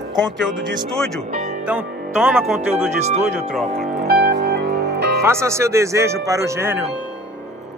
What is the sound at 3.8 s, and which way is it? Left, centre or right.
Music, right.